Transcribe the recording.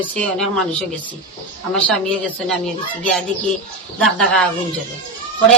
গেছি, অনেক মানুষও গেছি, আমার স্বামী গেছে, আমিও গেছি। গিয়া দেখি দাগ দাগা আগুন জ্বলে। পরে।